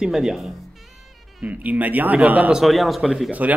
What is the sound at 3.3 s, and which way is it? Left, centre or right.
Speech, right.